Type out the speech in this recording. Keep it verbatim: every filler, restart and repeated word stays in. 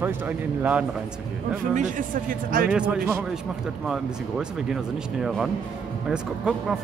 Einen, in den Laden reinzugehen. Und für mich ist das jetzt Wenn wir jetzt mal, ich altmodisch. mache ich mach das mal ein bisschen größer, wir gehen also nicht näher ran. Und jetzt guck, guck mal.